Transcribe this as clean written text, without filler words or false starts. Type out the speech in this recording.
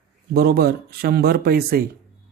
बरोबर 100 पैसे.